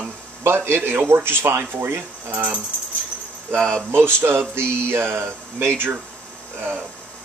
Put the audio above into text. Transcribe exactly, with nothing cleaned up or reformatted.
But it, it'll work just fine for you. Um, uh, most of the uh, major uh,